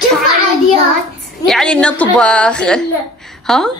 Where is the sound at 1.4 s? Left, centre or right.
Centre.